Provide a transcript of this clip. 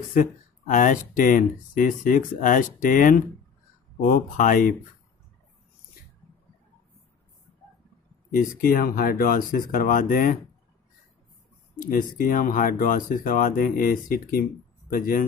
C6H10 C6H10O5। इसकी हम hydrolysis करवा दें, इसकी हम हाइड्रोलिसिस करवा दें एसिड की प्रेजेंस।